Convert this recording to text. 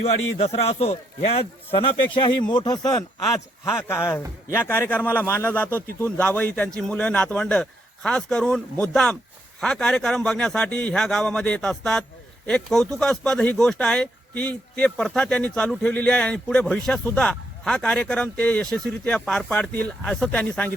दिवाळी, दसरा असो, ह्या सणापेक्षाही मोठं सण आज हा या कार्यक्रमाला मानला जातो. तिथून जावई, त्यांची मुलं, नातवंड खास करून मुद्दाम हा कार्यक्रम बघण्यासाठी ह्या गावामध्ये येत असतात. एक कौतुकास्पद ही गोष्ट आहे की ते प्रथा त्यांनी चालू ठेवलेली आहे आणि पुढे भविष्यात सुद्धा हा कार्यक्रम ते यशस्वीरित्या पार पाडतील असं त्यांनी सांगितलं.